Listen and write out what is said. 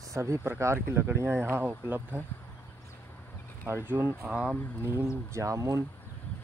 सभी प्रकार की लकड़ियां यहाँ उपलब्ध हैं। अर्जुन, आम, नीम, जामुन।